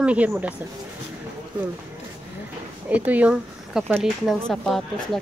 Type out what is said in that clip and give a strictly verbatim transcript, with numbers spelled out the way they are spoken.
Mihir mo dasa. Hmm. Ito yung kapalit ng sapatos na.